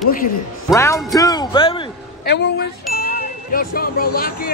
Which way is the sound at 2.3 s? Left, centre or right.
Left.